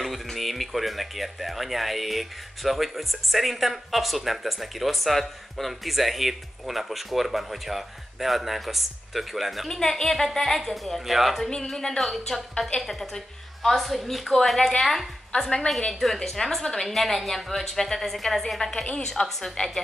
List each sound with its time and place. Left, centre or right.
0.0 s speech: centre
9.7 s a woman's voice: centre
11.3 s a woman's voice: centre
12.0 s a woman's voice: centre; by 19.7 s left